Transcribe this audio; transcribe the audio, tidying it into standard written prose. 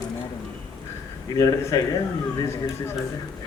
Ini arti saya, ini arti saya.